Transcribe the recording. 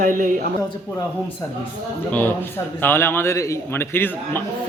চাইলেই আমরা হচ্ছে পুরো হোম সার্ভিস, আমরা পুরো হোম সার্ভিস। তাহলে আমাদের এই মানে ফ্রিজ।